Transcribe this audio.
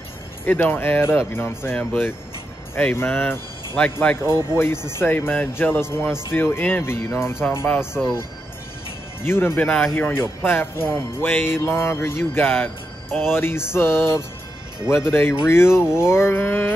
It don't add up, you know what I'm saying? But hey, man, like old boy used to say, man, jealous ones still envy, you know what I'm talking about? So you done been out here on your platform way longer. You got all these subs, whether they real or